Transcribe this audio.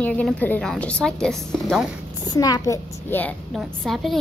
You're going to put it on just like this. Don't snap it yet. Don't snap it.